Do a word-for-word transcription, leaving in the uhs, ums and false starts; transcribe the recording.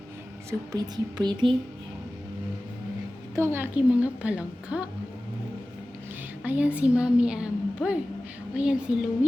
So pretty, pretty. Ito ang aking mga palangka. Ayan si Mami Amber. Ayan si Louie.